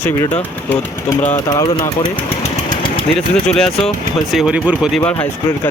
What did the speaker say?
ভিডিওটা। তো তোমরা তাড়াহুড়ো না করে ধীরে সুস্থে চলে আসো সেই হরিপুর খতিবাড় হাই স্কুলের কাছে।